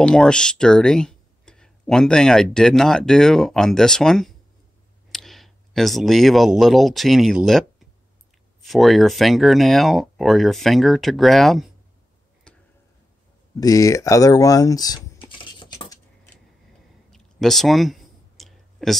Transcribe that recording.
More sturdy. One thing I did not do on this one is leave a little teeny lip for your fingernail or your finger to grab. The other ones, this one is